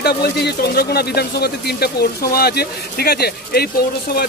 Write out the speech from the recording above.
এটা বলছি যে চন্দ্রকোনা বিধানসভাতে তিনটে পৌরসভা আছে, ঠিক আছে? এই পৌরসভা।